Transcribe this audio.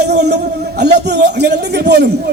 കൊണ്ടും അല്ലാത്തത് അങ്ങനെ അല്ലെങ്കിൽ പോലും.